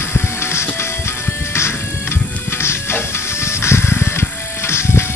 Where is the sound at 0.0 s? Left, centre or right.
Left.